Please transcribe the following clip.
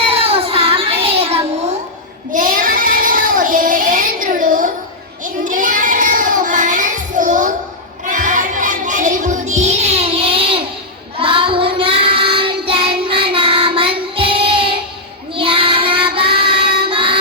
సామవేదము, దేవతలలో దేవేంద్రుడు, ఇంద్రియాలలో మనస్సు, ప్రాణులందరి బుద్ధి నేనే. బహూనాం జన్మనామంతే జ్ఞానవాన్.